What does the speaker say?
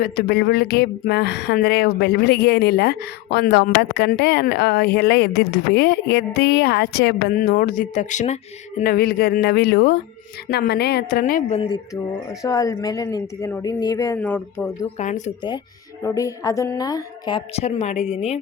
ಇವತ್ತು ಬೆಳಬೆಳಗ್ಗೆ, ಅಂದರೆ ಬೆಳಬೆಳಗ್ಗೆ ಏನಿಲ್ಲ, ಒಂದು 9 ಗಂಟೆ ಎಲ್ಲ ಎದ್ದಿದ್ವಿ. ಎದ್ದು ಆಚೆ ಬಂದು ನೋಡಿದ ತಕ್ಷಣ ನವಿಲು ನಮ್ಮ ಮನೆ ಹತ್ರನೇ ಬಂದಿತ್ತು. ಸೊ ಅಲ್ಲಿ ಮೇಲೆ ನಿಂತಿದೆ ನೋಡಿ, ನೀವೇ ನೋಡ್ಬೋದು, ಕಾಣಿಸುತ್ತೆ ನೋಡಿ. ಅದನ್ನು ಕ್ಯಾಪ್ಚರ್ ಮಾಡಿದ್ದೀನಿ.